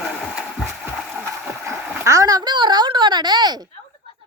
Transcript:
அவனை அப்படியே ஒரு ரவுண்ட் வாடா டேய்.